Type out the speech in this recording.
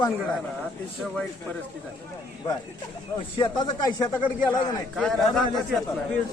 भानगड आहे? अतिशय वाईट परिस्थिती आहे. बर, शेताचं काय, शेताकडे गेलाय का नाही? काय राहणार शेतात?